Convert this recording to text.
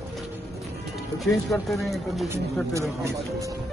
तो चेंज करते रहें, कंधे चेंज करते रहें प्लीज।